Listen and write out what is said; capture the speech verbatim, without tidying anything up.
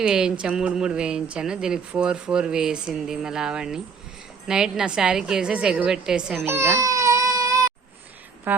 వేయించాను, మూడు మూడు వేయించాను. దీనికి ఫోర్ ఫోర్ వేసింది మా లావణ్ణి. నైట్ నా శారీకి వేసేసి ఎగబెట్టేసాము ఇంకా.